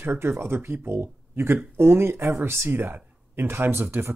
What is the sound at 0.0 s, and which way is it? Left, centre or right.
Speech, right.